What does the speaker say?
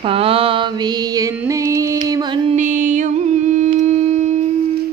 பாவி என்னை மன்னியும்.